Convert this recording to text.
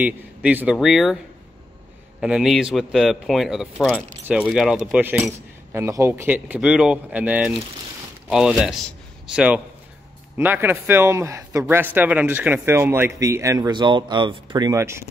These are the rear, and then these with the point are the front. So we got all the bushings and the whole kit and caboodle, and then all of this. So I'm not going to film the rest of it. I'm just going to film like the end result of pretty much